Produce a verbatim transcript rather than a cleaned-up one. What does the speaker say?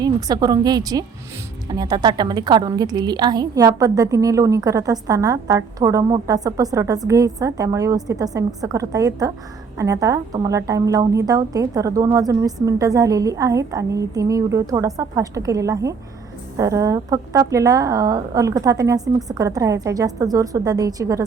Mix करून घ्यायची आणि आता ताटामध्ये काढून घेतलेली आहे. या पद्धतीने लोणी करत असताना ताट थोडं मोठं असं पसरटच घ्यायचं, त्यामुळे व्यवस्थित असं मिक्स करता येतं. आणि आता तुम्हाला टाईम लावूनही दावते, तर दोन वाजून वीस मिनटं झालेली आहेत आणि इथे मी व्हिडिओ थोडासा फास्ट केलेला आहे. तर फक्त आपल्याला अलगद हाताने असं मिक्स करत राहायचं आहे, जास्त जोरसुद्धा द्यायची गरज.